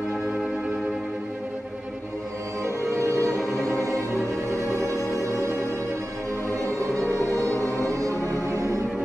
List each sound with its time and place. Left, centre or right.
3.2 s music: left
4.2 s music: right
7.6 s music: left
8.5 s music: right